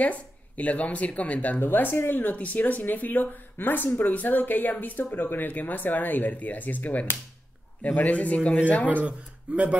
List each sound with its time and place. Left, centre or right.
0.0 s speech: left
1.6 s speech: left
2.3 s speech: left
8.8 s speech: right